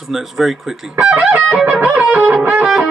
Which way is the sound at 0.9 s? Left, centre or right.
Right.